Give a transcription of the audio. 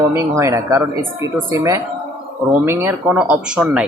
Roaming হয় না, কারণ স্কিটো সিমে রোমিংয়ের কোনো অপশন নাই।